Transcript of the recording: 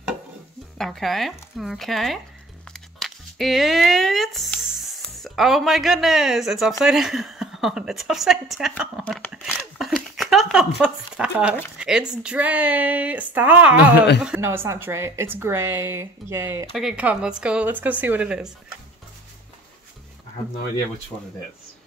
Okay, okay. It's, oh my goodness, it's upside down. It's upside down. Let it go. Stop. It's Dre. Stop. No, it's not Dre. It's Gray. Yay. Okay, come, let's go see what it is. I have no idea which one it is.